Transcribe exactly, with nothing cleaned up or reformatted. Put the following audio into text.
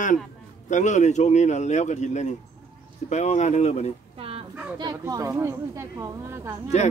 าน จังเลิศในช่วงนี้นะแล้วกฐินเลยนี่ สิไปออกงานทั้งเลิศบัดนี้ แจกของมือแจกของแล้วก็ แจก